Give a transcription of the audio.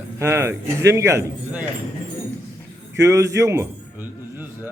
Ha, izle mi geldin? İzine geldim. Köyü özlüyor mu? Özlüyoruz ya.